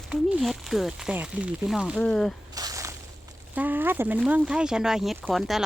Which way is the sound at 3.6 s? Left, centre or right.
Centre.